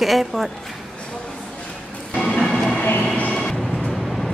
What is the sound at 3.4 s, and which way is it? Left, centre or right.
Vehicle, centre.